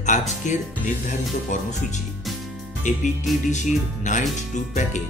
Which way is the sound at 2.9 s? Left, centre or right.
Centre.